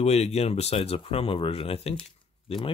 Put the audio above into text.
Way to get them besides a promo version. I think they might.